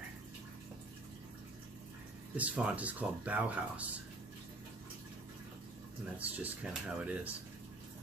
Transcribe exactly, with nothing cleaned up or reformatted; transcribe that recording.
This font is called Bauhaus, and that's just kind of how it is.